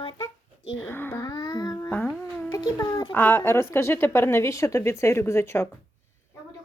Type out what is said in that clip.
Такі ба. Такі ба. А розкажи тепер, навіщо тобі цей рюкзачок? Я буду.